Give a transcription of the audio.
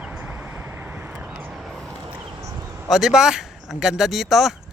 O, di ba? Ang ganda dito.